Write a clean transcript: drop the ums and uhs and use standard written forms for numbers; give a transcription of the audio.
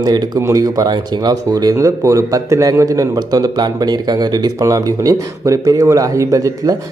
வந்து எடுக்க முடிக்க போகிறாங்க சரிங்களா. ஸோ இது வந்து இப்போ ஒரு 10 லாங்குவேஜ் இந்த படத்தை வந்து பிளான் பண்ணியிருக்காங்க ரிலீஸ் பண்ணலாம் அப்படின்னு சொல்லி. ஒரு பெரிய ஒரு ஹை பட்ஜெட்டில்.